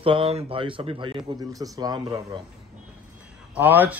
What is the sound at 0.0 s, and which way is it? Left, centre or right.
Speech, centre.